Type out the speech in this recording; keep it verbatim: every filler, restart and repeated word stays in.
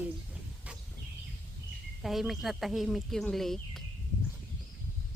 Tahimik na tahimik yung lake.